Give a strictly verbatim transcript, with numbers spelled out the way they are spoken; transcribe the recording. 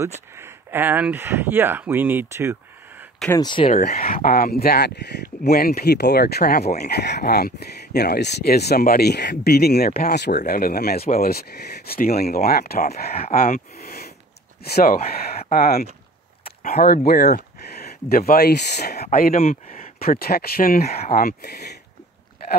And yeah, we need to consider um, that when people are traveling. Um, you know, is, is somebody beating their password out of them as well as stealing the laptop? Um, so, um, hardware, device, item protection. Um,